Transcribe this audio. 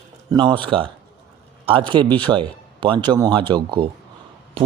নমস্কার। আজকের বিষয় পঞ্চমহাযজ্ঞ।